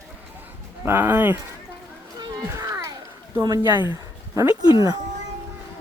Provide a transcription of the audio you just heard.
ไป ตัวมันใหญ่ มันไม่กินอ่ะ